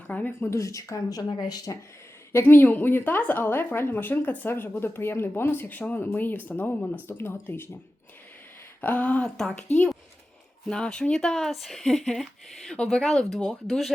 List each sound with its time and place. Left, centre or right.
0.1 s a woman's voice: left
0.3 s speech: left
2.3 s a woman's voice: left
8.8 s speech: left; by 13.9 s centre